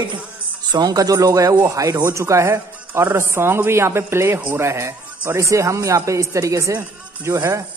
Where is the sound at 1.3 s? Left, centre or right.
Right.